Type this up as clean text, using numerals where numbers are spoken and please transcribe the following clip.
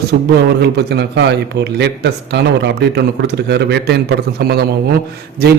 சுப்பு அவர்கள் பார்த்தீங்கன்னாக்கா இப்போ ஒரு லேட்டஸ்ட்டான ஒரு அப்டேட் ஒன்று கொடுத்துருக்காரு. வேட்டையன் படத்தின் சம்மந்தமாகவும் ஜெயில்.